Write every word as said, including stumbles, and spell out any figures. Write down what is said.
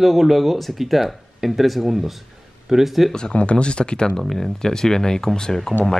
Luego, luego se quita en tres segundos. Pero este, o sea, como que no se está quitando. Miren, ya si ven ahí cómo se ve como